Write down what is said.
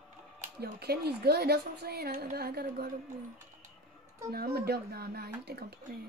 Yo, Kenny's good. That's what I'm saying. I gotta guard up. Nah, I'm a dunk. Nah, you think I'm playing?